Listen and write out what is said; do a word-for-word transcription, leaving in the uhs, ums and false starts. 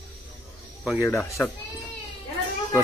Panggil dahsyat.